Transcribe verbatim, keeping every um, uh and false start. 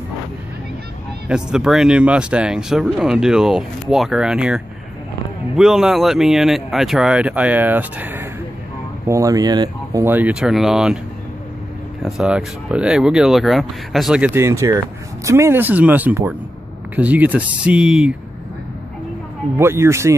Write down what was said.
It's the brand new Mustang. So we're gonna do a little walk around here. Will not let me in it. I tried, I asked. Won't let me in it. Won't let you turn it on. That sucks. But hey, we'll get a look around. Let's look at the interior. To me, this is most important because you get to see what you're seeing.